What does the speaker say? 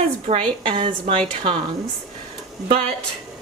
As bright as my tongs, but